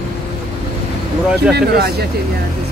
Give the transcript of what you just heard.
Kimə müraciət eləyərdiniz?